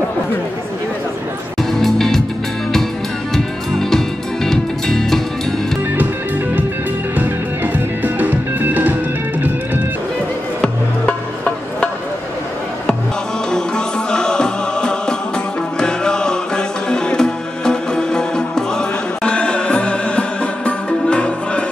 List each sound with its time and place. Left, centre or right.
1.6 s music: centre
3.3 s music: centre
7.2 s music: right
10.6 s music: centre
13.5 s music: centre